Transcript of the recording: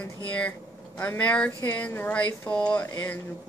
Here, American Rifle and